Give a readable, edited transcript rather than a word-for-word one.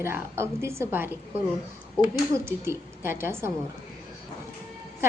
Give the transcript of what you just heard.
अगदीच बारीक करून उभी होती ती त्याच्यासमोर.